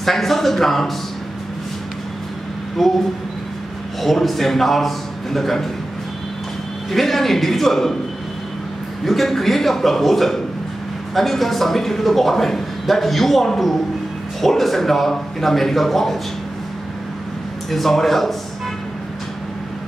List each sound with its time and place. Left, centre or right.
0.0 s a man's voice: centre
2.8 s a man's voice: centre
4.0 s a man's voice: centre
6.9 s a man's voice: centre
9.0 s a man's voice: centre
17.6 s a man's voice: centre